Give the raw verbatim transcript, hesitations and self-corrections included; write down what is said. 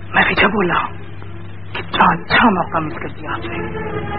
मैं भी जब बोल रहा हूँ, कितना अच्छा मौका मिस कर दिया आपने।